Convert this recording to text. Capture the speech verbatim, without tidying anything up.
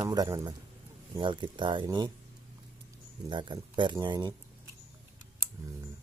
Mudah teman-teman, tinggal kita ini pindahkan pernya ini. Hmm.